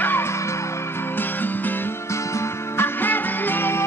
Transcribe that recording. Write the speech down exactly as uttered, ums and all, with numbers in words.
I have.